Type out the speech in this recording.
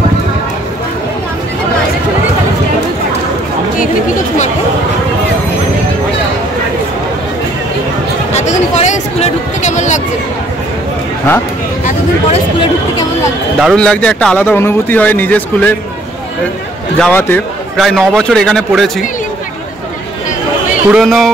এখানে কি করছো মাঠে? এতদিন পরে স্কুলে ঢুকতে কেমন লাগছে? হ্যাঁ, এতদিন পরে স্কুলে ঢুকতে কেমন লাগছে? দারুণ লাগছে, একটা আলাদা অনুভূতি হয় নিজের স্কুলে যাওয়াতে। প্রায় 9 বছর এখানে পড়েছি, পুরনো।